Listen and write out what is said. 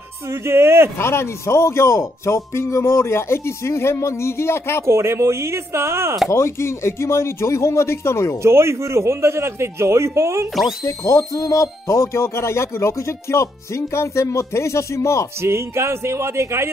すげえ。さらに商業、ショッピングモールや駅周辺も賑やか。これもいいですな。最近駅前にジョイホンができたのよ。ジョイフルホンダじゃなくてジョイホン。そして交通も東京から約60キロ、新幹線も停車します。新幹線はでかい。